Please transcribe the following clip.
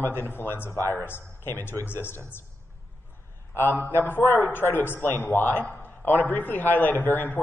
Of influenza virus came into existence. Now, before I try to explain why, I want to briefly highlight a very important